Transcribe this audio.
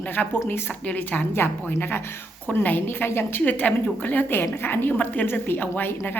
นะคะ พวกนี้สัตว์เดรัจฉานอย่าปล่อยนะคะ คนไหนนี่คะยังเชื่อใจมันอยู่ก็แล้วแต่นะคะ อันนี้มาเตือนสติเอาไว้นะคะ